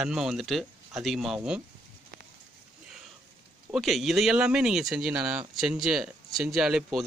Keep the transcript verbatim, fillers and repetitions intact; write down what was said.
தன்மை வந்துட்டு அதிகமாகும். ஓகே, இதையெல்லாமே நீங்கள் செஞ்சீங்கன்னா செஞ்ச செஞ்சாலே போதும்.